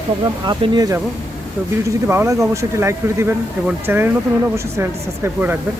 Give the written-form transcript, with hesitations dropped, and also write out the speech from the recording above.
Programme আপে নিয়ে যাব। তো ভিডিওটি যদি ভালো লাগে অবশ্যই একটি লাইক করে দিবেন এবং চ্যানেলে নতুন হলে অবশ্যই চ্যানেলটি সাবস্ক্রাইব করে রাখবেন।